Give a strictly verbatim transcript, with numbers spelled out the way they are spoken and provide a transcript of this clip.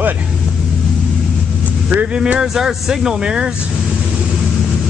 Good. Rear view mirrors are signal mirrors.